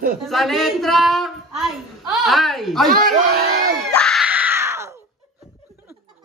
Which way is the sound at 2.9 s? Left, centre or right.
Right.